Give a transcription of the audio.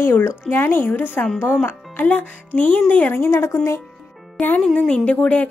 ഉള്ളൂ. ഞാനേ ഒരു സംഭവമാ. അല്ല, നീ എന്താ ഇറങ്ങി നടക്കുന്നേ? ഞാൻ ഇന്ന് നിന്റെ കൂടെ.